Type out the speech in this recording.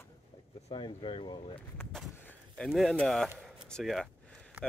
Like, the sign's very well lit. And then, so yeah,